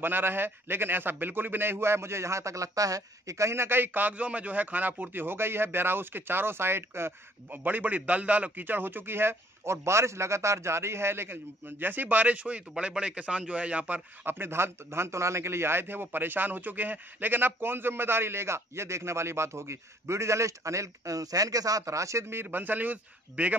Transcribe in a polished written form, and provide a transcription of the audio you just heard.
बना रहे, लेकिन ऐसा बिल्कुल भी नहीं हुआ है। मुझे यहाँ तक लगता है कि कहीं ना कहीं कागजों में जो है खाना पूर्ति हो गई है। वेयरहाउस के चारों साइड बड़ी बड़ी दलदल और कीचड़ हो चुकी है और बारिश लगातार जारी है। लेकिन जैसी बारिश हुई तो बड़े बड़े किसान जो है यहाँ पर अपने धान तुनाने के लिए आए थे, वो परेशान हो चुके हैं। लेकिन अब कौन जिम्मेदारी लेगा, ये देखने वाली बात होगी। वीडियो जर्नलिस्ट अनिल सेन के साथ राशिद मीर, बंसल न्यूज़, बेगम।